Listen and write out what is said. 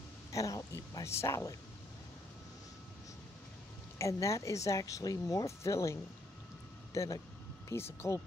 And I'll eat my salad. And that is actually more filling than a piece of cold